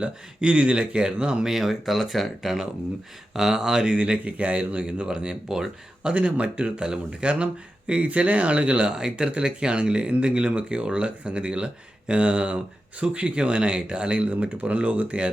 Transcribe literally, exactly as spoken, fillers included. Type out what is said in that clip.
ഈ രീതിയിലൊക്കെയായിരുന്നു, അമ്മയെ തളച്ചിട്ടാണ് ആ രീതിയിലേക്കൊക്കെ ആയിരുന്നു എന്ന് പറഞ്ഞപ്പോൾ അതിന് മറ്റൊരു തലമുണ്ട്. കാരണം ഈ ചില ആളുകൾ ഇത്തരത്തിലൊക്കെ ആണെങ്കിൽ എന്തെങ്കിലുമൊക്കെ ഉള്ള സംഗതികൾ സൂക്ഷിക്കുവാനായിട്ട് അല്ലെങ്കിൽ മറ്റു പുറം ലോകത്തെ.